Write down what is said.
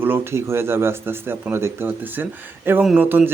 ঠিক হয়ে যাবে আস্তে আস্তে, আপনারা দেখতে পাচ্ছেন। এবং নতুন যে